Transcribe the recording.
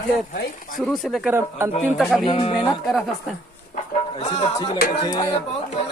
शुरू से लेकर अंतिम तक अभी मेहनत करत हस। ऐसे तो ठीक लगत हे।